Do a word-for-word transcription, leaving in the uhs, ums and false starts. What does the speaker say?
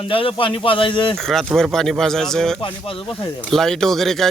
संध्याकाळचं पाणी पाजायचं. रातभर पाणी पाजायचं. पाणी पाजत बसायचं. लाईट वगैरे काय?